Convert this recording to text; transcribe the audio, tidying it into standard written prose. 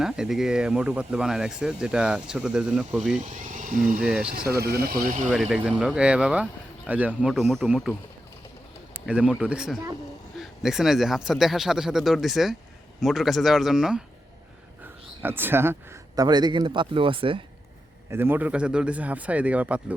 না, এদিকে মোটু পাতলু বানায় রাখছে, যেটা ছোটদের জন্য খুবই ফেভারিট একজন লোক। এ বাবা, এই যে মোটু মোটু মোটু, এই যে মোটু দেখছো, দেখছেন? এই যে হাফসা দেখার সাথে সাথে দৌড় দিছে মোটুর কাছে যাওয়ার জন্য। আচ্ছা, তারপর এদিকে কিন্তু পাতলু আছে, এই যে মোটুর কাছে দৌড় দিছে হাফসা, এদিকে আবার পাতলু।